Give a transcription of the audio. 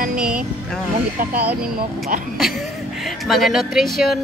Ni, mong ipakaon nimo ko. Mga nutrition.